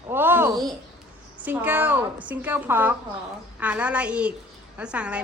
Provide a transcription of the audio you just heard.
โอ้ อันนี้ Single pork อ่ะแล้วอะไรอีก เราสั่งอะไร